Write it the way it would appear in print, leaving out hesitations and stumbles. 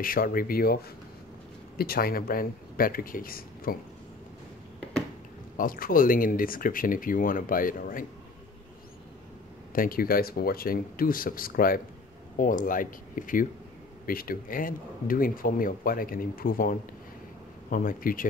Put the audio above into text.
A short review of the China brand Battery Casephone. I'll throw a link in the description if you want to buy it, alright? Thank you guys for watching. Do subscribe or like if you wish to, and do inform me of what I can improve on my future.